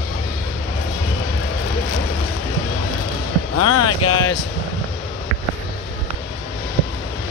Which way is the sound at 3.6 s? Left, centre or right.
Left.